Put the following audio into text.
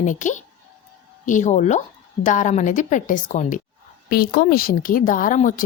ఈ హోల్లో దారం అనేది పెట్టేసుకోండి. పీకో మిషన్కి దారం వచ్చేసి.